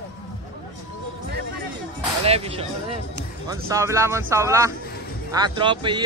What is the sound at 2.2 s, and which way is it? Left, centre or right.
Speech, centre.